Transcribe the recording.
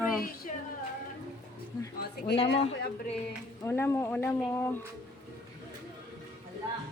Oh, sige, Una mo. Ako'y abre. Una mo, una mo.